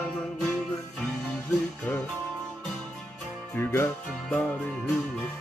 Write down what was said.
With an easy touch. You got somebody who will.